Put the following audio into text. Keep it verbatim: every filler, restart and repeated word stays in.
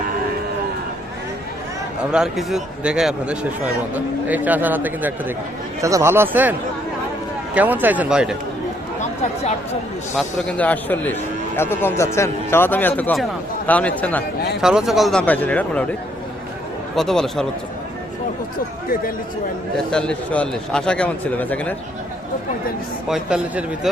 আমরা আর কিছু দেখাই আপনাদের শেষ সময় পর্যন্ত। এই চাচার হাতে কিন্তু একটা দেখি। চাচা ভালো আছেন? কেমন চাইছেন ভাই এটা? দাম চাচ্ছি আটচল্লিশ। মাত্র কিন্তু আটচল্লিশ। এত কম চাচ্ছেন? চাওয়া দামি এত কম, তাও নিচ্ছে না। সর্বোচ্চ কত দাম পাইছেন এটা মোটামুটি? কত বলে সর্বোচ্চ? সর্বোচ্চ তেতাল্লিশ চুয়াল্লিশ। তেতাল্লিশ চুয়াল্লিশ। আশা কেমন ছিল বেচা কেনার? পঁয়তাল্লিশ। পঁয়তাল্লিশের ভিতর।